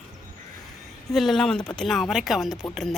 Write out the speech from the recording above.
இதிலெல்லாம் வந்து பார்த்திங்கன்னா அவரைக்காய் வந்து போட்டிருந்தேன்.